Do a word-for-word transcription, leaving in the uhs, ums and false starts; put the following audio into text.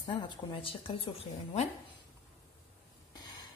غتكونوا هادشي قريتوه في العنوان.